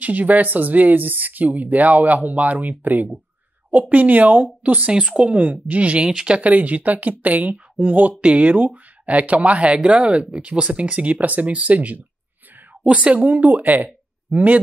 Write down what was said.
Diversas vezes que o ideal é arrumar um emprego. Opinião do senso comum, de gente que acredita que tem um roteiro, que é uma regra que você tem que seguir para ser bem-sucedido. O segundo é medo.